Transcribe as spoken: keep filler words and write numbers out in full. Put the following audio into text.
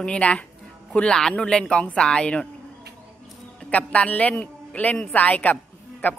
รงนี้นะ คุณหลานนุ่นเล่นกองทรายนุ่น กับตันเล่นเล่นทรายกับกับ